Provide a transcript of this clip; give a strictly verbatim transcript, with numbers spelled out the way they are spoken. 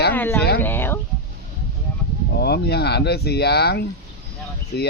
ยงเสียง แล้ว อ๋อมีอาหารด้วยเสียง เสีย